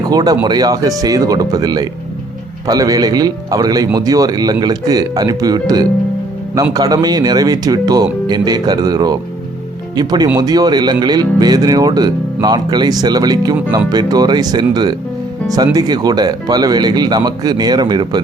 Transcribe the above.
கூட முறையாக செய்து கொடுப்பதில்லை. பல வேளைகளில் அவர்களை முதியோர் இல்லங்களுக்கு அனுப்பிவிட்டு நம் கடமையை நிறைவேற்றிவிட்டோம் என்றே கருதுகிறோம். இப்படி முதியோர் இல்லங்களில் வேதனையோடு நாட்களை செலவழிக்கும் நம் பெற்றோரை சென்று சந்திக்க கூட பல வேளைகளில் நமக்கு நேரம் இருப்பது.